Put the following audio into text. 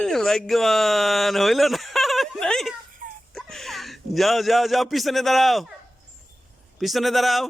ভাগ্যবান হইল না, নাই। যাও যাও যাও, পিছনে দাঁড়াও, পিছনে দাঁড়াও।